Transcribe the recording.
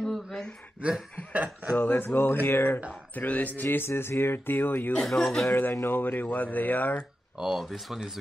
Movement. So let's go here through these cheeses here, Tio. You know better than nobody what they are. Oh, this one is.